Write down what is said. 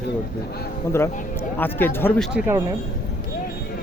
বন্ধুরা, আজকে ঝড় বৃষ্টির কারণে।